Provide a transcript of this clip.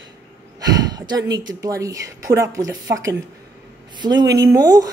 I don't need to bloody put up with a fucking flu anymore.